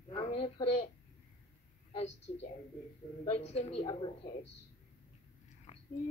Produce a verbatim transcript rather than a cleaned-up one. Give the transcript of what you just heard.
I'm gonna put it as T J, but it's gonna be uppercase.